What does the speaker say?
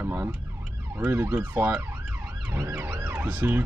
Man. Really good fight. You see, you